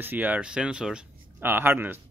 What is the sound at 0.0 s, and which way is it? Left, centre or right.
Speech, right.